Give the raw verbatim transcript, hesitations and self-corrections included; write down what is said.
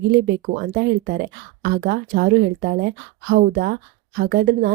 ತೆಗಿಲೇಬೇಕು ಅಂತ ಹೇಳ್ತಾರೆ. ಆಗ ಚಾರು ಹೇಳ್ತಾಳೆ, ಹೌದಾ, ಹಾಗಾದರೆ ನಾನು.